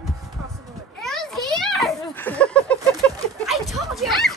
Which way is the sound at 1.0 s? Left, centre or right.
Centre.